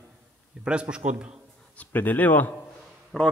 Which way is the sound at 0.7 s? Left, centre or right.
Centre.